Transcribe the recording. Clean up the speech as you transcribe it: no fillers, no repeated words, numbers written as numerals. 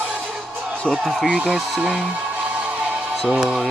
to open for you guys today. So.